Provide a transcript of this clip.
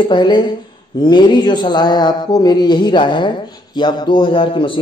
पहले मेरी जो सलाह है आपको, मेरी यही राय है कि आप 2000 की मशीन।